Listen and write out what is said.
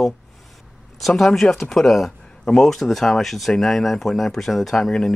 Sometimes you have to put a, or most of the time I should say 99.9% of the time you're going to